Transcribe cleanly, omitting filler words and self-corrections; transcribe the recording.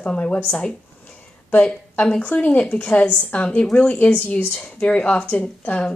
On my website. But I'm including it because it really is used very often.